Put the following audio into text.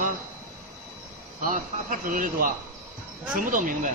啊，他知道的多，什么都明白。